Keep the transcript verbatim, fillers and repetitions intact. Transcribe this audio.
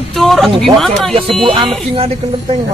Hancur atau gimana ini? Dia Sebul amat sih ngadekeun genteng.